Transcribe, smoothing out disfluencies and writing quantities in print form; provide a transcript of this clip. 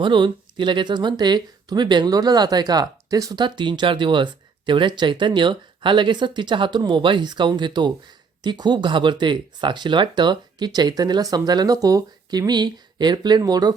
म्हणून ती लगेचच म्हणते, तुम्ही बेंगलोरला जाताय का, ते सुद्धा 3-4 दिवस? तेवढ्यात चैतन्य हा लगेचच तिच्या हातून मोबाईल हिसकावून घेतो. ती खूप घाबरते. साक्षीला वाटतं की चैतन्याला समजायला नको की मी एअरप्लेन मोडवर.